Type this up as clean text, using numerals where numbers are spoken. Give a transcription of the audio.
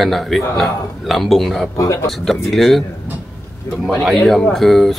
Nak lambung, nak apa, sedap gila. Lemak ayam ke.